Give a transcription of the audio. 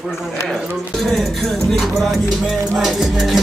Damn. Cut nigga, but I get mad, mad.